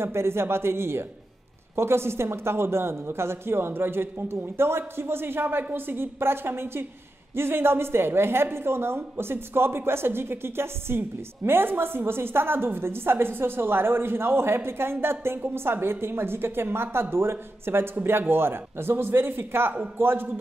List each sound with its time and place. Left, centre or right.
0.0 s a woman's voice: right